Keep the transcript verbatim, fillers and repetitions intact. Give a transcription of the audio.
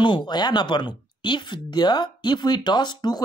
या नपर्नु। If the if we toss two.